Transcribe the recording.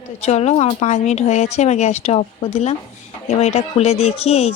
তো চলো, আমার 5 মিনিট হয়ে গেছে, এবার গ্যাসটা অফ করে দিলাম। এবার এটা খুলে দেখি, এই।